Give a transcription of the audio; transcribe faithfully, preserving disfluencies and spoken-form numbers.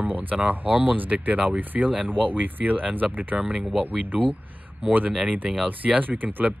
Hormones, and our hormones dictate how we feel, and what we feel ends up determining what we do more than anything else. Yes, we can flip.